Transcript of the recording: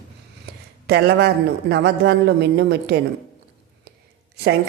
తెల్లవారును నవధ్వనులు మిన్నుముట్టెను. శంఖ.